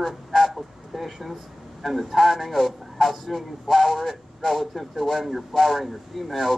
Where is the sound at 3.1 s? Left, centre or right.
Centre.